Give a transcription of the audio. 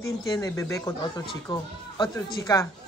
Tiene bebé con otro chico, otra chica.